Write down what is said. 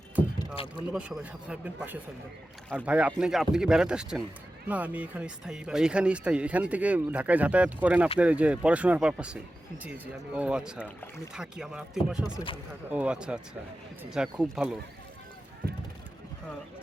ধন্যবাদ, সবাই সাথে থাকবেন, পাশে থাকবেন। আর ভাই, আপনি কি বেড়াতে আসছেন? না, আমি এখানে স্থায়ী। বা এখানে স্থায়ী, এখান থেকে ঢাকায় যাতায়াত করেন আপনার এই যে পড়াশোনার পারপাসে? জি, আমি ও আচ্ছা। আমি থাকি, আমার আত্মীয় বাসা আছে ওইখানে থাকা। ও আচ্ছা আচ্ছা, যা খুব ভালো। হ্যাঁ।